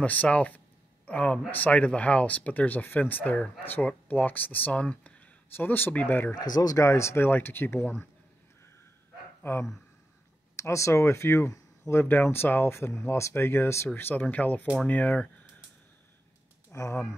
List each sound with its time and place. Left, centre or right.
0.0 s speech: left
6.5 s speech: left
6.9 s speech: left
9.4 s speech: left
12.0 s speech: left
16.7 s speech: left